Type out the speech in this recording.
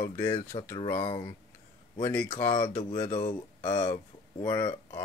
Did something wrong when he called the widow of one of